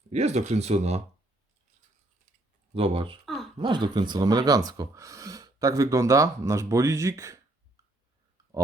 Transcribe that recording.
Jest dokręcona. Zobacz. Masz dokręconą elegancko. Tak wygląda nasz bolidzik.